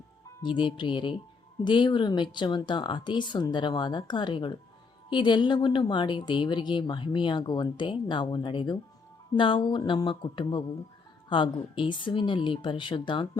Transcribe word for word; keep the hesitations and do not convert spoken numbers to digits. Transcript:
ಇದೇ ಪ್ರಿಯರೇ, ದೇವರು ಮೆಚ್ಚುವಂಥ ಅತಿ ಸುಂದರವಾದ ಕಾರ್ಯಗಳು. ಇದೆಲ್ಲವನ್ನು ಮಾಡಿ ದೇವರಿಗೆ ಮಹಿಮೆಯಾಗುವಂತೆ ನಾವು ನಡೆದು, ನಾವು, ನಮ್ಮ ಕುಟುಂಬವು ಹಾಗೂ ಯೇಸುವಿನಲ್ಲಿ ಪರಿಶುದ್ಧಾತ್ಮ.